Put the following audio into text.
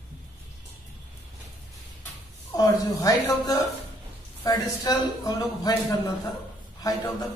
और जो height of the pedestal हम लोग को फाइंड करना था, height of the